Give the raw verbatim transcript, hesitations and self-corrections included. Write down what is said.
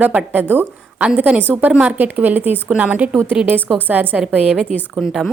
పట్టదు. అందుకని సూపర్ మార్కెట్కి వెళ్ళి తీసుకున్నామంటే టూ త్రీ డేస్కి ఒకసారి సరిపోయేవే తీసుకుంటాము.